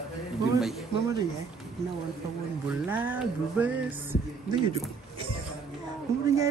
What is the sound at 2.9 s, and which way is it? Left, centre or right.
Speech, centre.